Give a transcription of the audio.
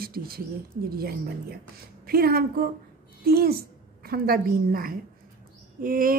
Stitch है, ये design बन गया। फिर हमको 3 फंदा बीनना है।